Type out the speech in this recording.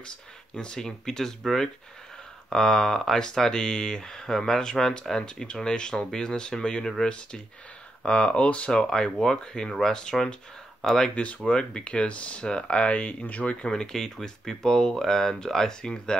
In St. Petersburg. I study management and international business in my university. Also, I work in a restaurant. I like this work because I enjoy communicate with people, and I think that.